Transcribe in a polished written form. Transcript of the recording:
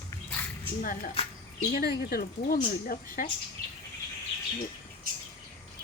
നല്ല ഇങ്ങനെ നിൽക്കത്തുള്ളൂ, പൂവൊന്നുമില്ല. പക്ഷേ.